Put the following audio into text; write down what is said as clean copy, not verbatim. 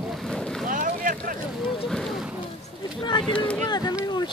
Fratele, bă, dar nu.